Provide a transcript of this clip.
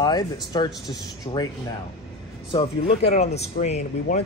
That starts to straighten out. So if you look at it on the screen, we want it